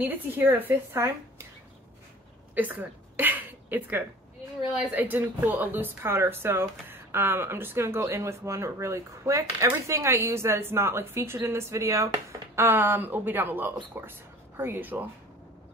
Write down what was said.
Needed to hear it a fifth time. It's good. It's good. I didn't realize I didn't pull a loose powder, so I'm just gonna go in with one really quick. Everything I use that is not like featured in this video will be down below, of course, per usual.